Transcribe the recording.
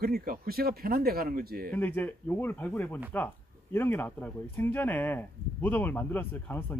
그러니까 후세가 편한 데 가는 거지. 근데 이제 요거를 발굴해 보니까 이런 게 나왔더라고요. 생전에 무덤을 만들었을 가능성이.